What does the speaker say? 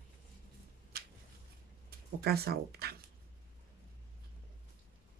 O casa a opta.